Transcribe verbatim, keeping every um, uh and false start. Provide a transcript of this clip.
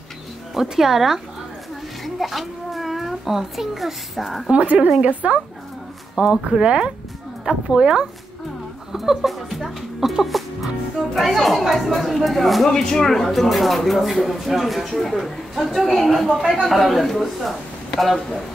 어떻게 알아? 근데 엄마 어. 생겼어. 엄마처럼 생겼어? 어, 그래? 딱 보여? 그 빨간색 말씀하신 거죠? 여기 줄 했던 거 어디 갔어? 저쪽에 있는 거 빨간색 넣었어. 할아버지.